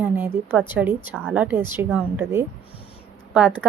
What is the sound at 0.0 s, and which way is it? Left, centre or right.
A woman's voice, centre.